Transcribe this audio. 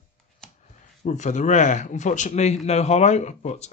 For the rare, unfortunately, no holo, but